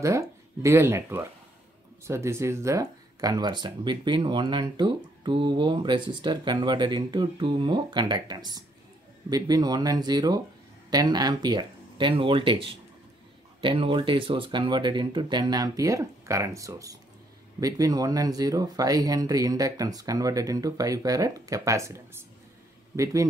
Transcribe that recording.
The dual network. So this is the conversion. Between 1 and 2, 2 ohm resistor converted into 2 mho conductance. Between 1 and 0, 10 ampere, 10 voltage, 10 voltage source converted into 10 ampere current source. Between 1 and 0, 5 Henry inductance converted into 5 farad capacitance. Between